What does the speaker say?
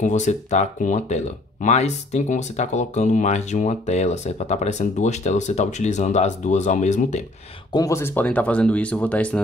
Com você tá com uma tela. Mas tem como você tá colocando mais de uma tela, certo? Pra tá aparecendo duas telas, você tá utilizando as duas ao mesmo tempo. Como vocês podem tá fazendo isso, eu vou tá ensinando.